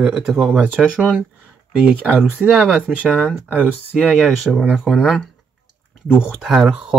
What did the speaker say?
اتفاق بچهشون به یک عروسی دعوت می‌شن. عروسی اگر اشتباه نکنم دختر.